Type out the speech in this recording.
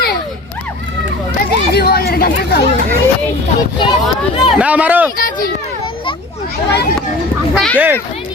জীবনের কাছে চলো। না মারো। কে?